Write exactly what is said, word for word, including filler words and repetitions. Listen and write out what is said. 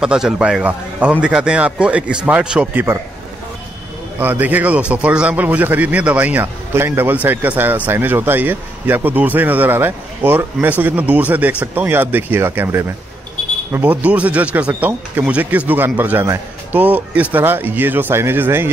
पता चल पाएगा। अब हम दिखाते हैं आपको एक स्मार्ट शॉपकीपर। देखिएगा दोस्तों, फॉर एग्जांपल मुझे खरीदनी है दवाइयाँ, तो डबल साइड का साइनेज होता है, ये ये आपको दूर से ही नज़र आ रहा है और मैं इसको कितना दूर से देख सकता हूँ, याद देखिएगा कैमरे में, मैं बहुत दूर से जज कर सकता हूँ कि मुझे किस दुकान पर जाना है। तो इस तरह ये जो साइनेजेस हैं।